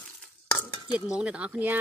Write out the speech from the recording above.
ជាតិហ្មងអ្នកទាំងអស់គ្នា។